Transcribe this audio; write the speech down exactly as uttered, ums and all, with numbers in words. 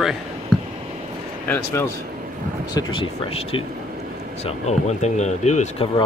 And it smells citrusy fresh too. So, oh, one thing to do is cover off.